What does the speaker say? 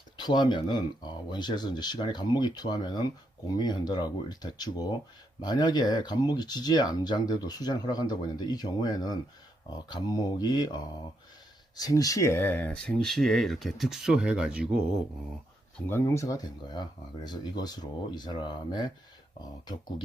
투하면은 원시에서 이제 시간에 갑목이 투하면은 공명이 현더라고 이렇다 치고, 만약에 갑목이 지지에 암장돼도 수재는 허락한다고 했는데 이 경우에는 갑목이 생시에 이렇게 득소해 가지고 분강용사가 된 거야. 그래서 이것으로 이 사람의 격국이.